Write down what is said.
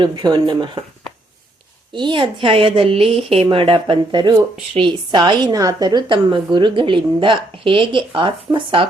ಗುರುಭ್ಯೋ ನಮಃ. ಈ ಅಧ್ಯಾಯದಲ್ಲಿ ಹೇಮಾಡ ಪಂತರು ಶ್ರೀ ಸಾಯಿನಾಥರು ತಮ್ಮ ಗುರುಗಳಿಂದ ಹೇಗೆ ಆತ್ಮ.